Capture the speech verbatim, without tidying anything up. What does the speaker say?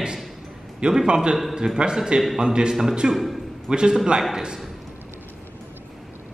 Next, you'll be prompted to depress the tip on disc number two, which is the black disc.